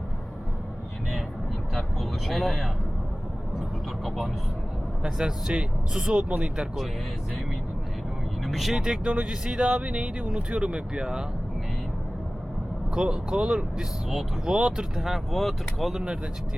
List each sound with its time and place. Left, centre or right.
1.7 s speech: centre
5.0 s speech: centre
6.2 s speech: right
8.4 s speech: centre
12.9 s speech: centre